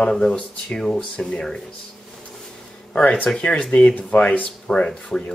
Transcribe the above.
One of those two scenarios. Alright, so here's the device spread for you.